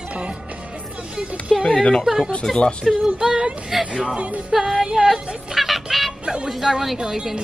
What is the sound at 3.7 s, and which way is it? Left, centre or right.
Music, centre.